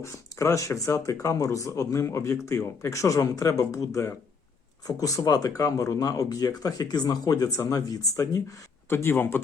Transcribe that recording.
Краще взяти камеру з одним об'єктивом. Якщо ж вам треба буде фокусувати камеру на об'єктах, які знаходяться на відстані, тоді вам